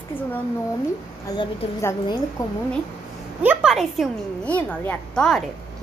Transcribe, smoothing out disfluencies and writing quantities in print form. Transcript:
Pesquisou meu nome, As Aventuras da Glenda, comum, né? E apareceu um menino aleatório.